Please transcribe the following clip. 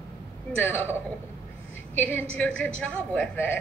No, he didn't do a good job with it.